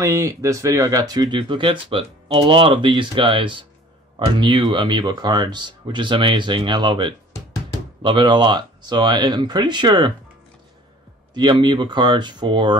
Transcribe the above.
This video I got two duplicates, but a lot of these guys are new Amiibo cards, which is amazing. I love it. Love it a lot. So I'm pretty sure the Amiibo cards for